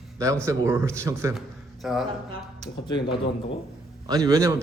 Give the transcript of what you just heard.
나영쌤 or 지영쌤. 자, 갑자기 나도 한다고? 아니 왜냐면.